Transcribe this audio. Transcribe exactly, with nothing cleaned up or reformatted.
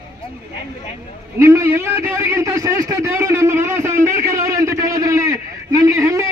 ನಿಮ್ಮ ಎಲ್ಲ ದೇವರಿಗಿಂತ ಶ್ರೇಷ್ಠ ದೇವರು ನಮ್ಮ ಬಾಬಾ ಸಾಹೇಬ್ ಅಂಬೇಡ್ಕರ್ ಅವರು ಅಂತ ಹೇಳೋದ್ರಲ್ಲಿ ನಮಗೆ ಹೆಮ್ಮೆ.